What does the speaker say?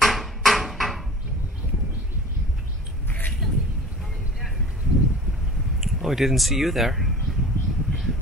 Oh, I didn't see you there.